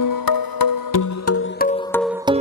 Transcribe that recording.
(no speech)